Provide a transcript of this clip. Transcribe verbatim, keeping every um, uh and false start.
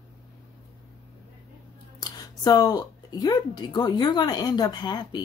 So you're go-, you're gonna end up happy.